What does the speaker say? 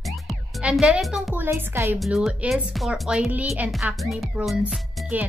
And then, itong kulay sky blue is for oily and acne prone skin.